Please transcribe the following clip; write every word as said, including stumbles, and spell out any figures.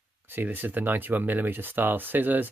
See, this is the ninety-one millimeter style scissors.